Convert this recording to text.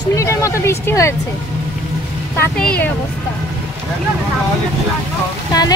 মিনিটের মতো বৃষ্টি হয়েছে, তাতেই এই অবস্থা। তাহলে।